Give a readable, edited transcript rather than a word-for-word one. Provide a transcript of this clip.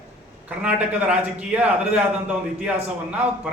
ಕರ್ನಾಟಕದ ರಾಜಕೀಯ ಅದರದೇ ಆದಂಥ ಒಂದು ಇತಿಹಾಸವನ್ನ.